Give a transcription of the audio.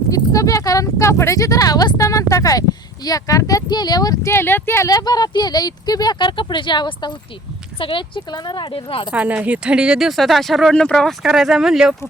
इतकं बेकार. आणि कपड्याची तर अवस्था म्हणता काय, एकार त्या तेल्यावर तेल्या तेल्या बरा तेल्या, इतकी बेकार कपड्याची अवस्था होती. सगळ्या चिखलानं राडे राड. आणि ही थंडीच्या दिवसात अशा रोडनं प्रवास करायचा म्हणल्यावर.